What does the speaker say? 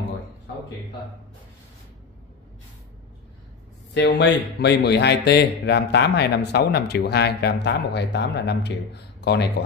Người, 6 triệu thôi. Xiaomi Mi 12T RAM 8 256 5 triệu 2, RAM 8 128 là 5 triệu. Con này.